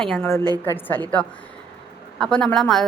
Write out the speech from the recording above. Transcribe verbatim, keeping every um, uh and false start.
ഞങ്ങൾ ലൈക്ക് അടിച്ചാൽ കേട്ടോ. അപ്പോൾ നമ്മളെ.